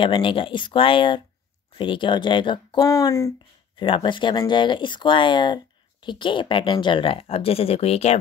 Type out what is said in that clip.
क्या बनेगा? स्क्वायर। फिर ये क्या हो जाएगा? कोन। फिर वापस क्या बन जाएगा? स्क्वायर। ठीक है, ये पैटर्न चल रहा है। अब जैसे देखो ये क्या है?